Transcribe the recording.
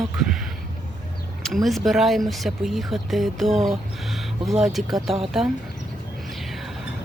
Ми збираємося поїхати до Владіка тата.